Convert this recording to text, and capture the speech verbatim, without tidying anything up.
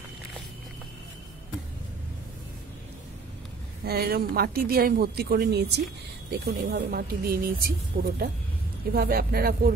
হ্যাঁ, এরকম মাটি দিয়ে আমি ভর্তি করে নিয়েছি। দেখুন, এভাবে মাটি দিয়ে নিয়েছি পুরোটা। এভাবে আপনারা করবেন।